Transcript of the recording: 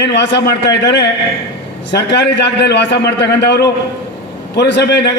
ಏನು ವಾಸ ಮಾಡ್ತಾ ಇದ್ದಾರೆ, ಸರ್ಕಾರಿ ಜಾಗದಲ್ಲಿ ವಾಸ ಮಾಡ್ತಕ್ಕಂಥವ್ರು, ಪುರಸಭೆ ನಗರ.